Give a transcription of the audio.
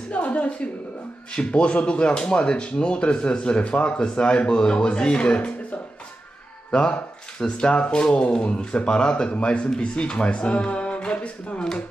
Da, da, sigur că da. Și pot să o duc acum, deci nu trebuie să se refacă, să aibă o zi de... Da? Să stea acolo separată, că mai sunt pisici, mai sunt... Vorbiți cu doamna doctor.